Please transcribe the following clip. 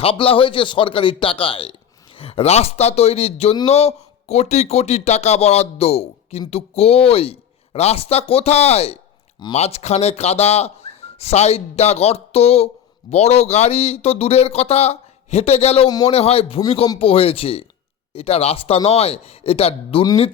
ঘাপলা হয়েছে সরকারি টাকায়। রাস্তা তৈরির জন্য কোটি কোটি টাকা বরাদ্দ, কিন্তু কই রাস্তা কোথায়? মাঝখানে কাদা, সাইডটা গর্ত, বড় গাড়ি তো দূরের কথা, হেঁটে গেলেও মনে হয় ভূমিকম্প হয়েছে। এটা রাস্তা নয়, এটা দুর্নীতি।